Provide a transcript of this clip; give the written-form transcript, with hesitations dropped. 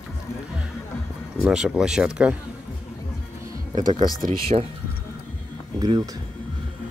Наша площадка. Это кострище. Грилд.